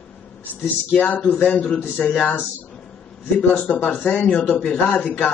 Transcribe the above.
Στη σκιά του δέντρου της ελιάς, δίπλα στο παρθένιο το πηγάδι.